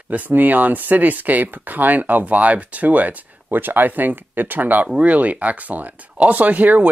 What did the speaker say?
This neon cityscape kind of vibe to it, which I think it turned out really excellent. Also here